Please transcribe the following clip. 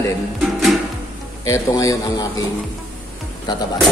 Eto ngayon ang aking tatabasin.